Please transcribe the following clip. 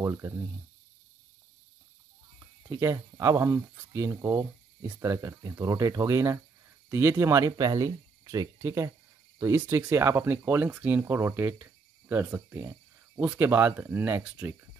Hold करनी है, ठीक है। अब हम स्क्रीन को इस तरह करते हैं तो रोटेट हो गई ना। तो ये थी हमारी पहली ट्रिक, ठीक है। तो इस ट्रिक से आप अपनी कॉलिंग स्क्रीन को रोटेट कर सकते हैं। उसके बाद नेक्स्ट ट्रिक।